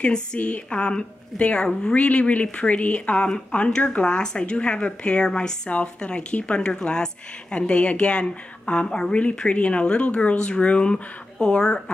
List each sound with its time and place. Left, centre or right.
0.0 s a woman's voice: centre